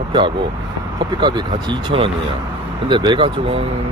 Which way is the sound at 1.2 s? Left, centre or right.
Centre.